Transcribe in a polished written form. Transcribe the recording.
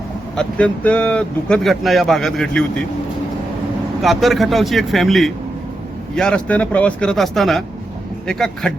अत्यंत दुःखद घटना या भागात घडली होती. कातर खटावची एक फॅमिली या रस्त्यानं प्रवास करत असताना एका खड्ड्यात.